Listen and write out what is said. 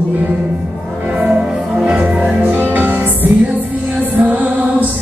Se as minhas mãos.